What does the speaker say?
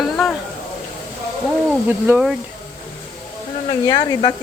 Na. Oh, good Lord. Ano nangyari? Bakit?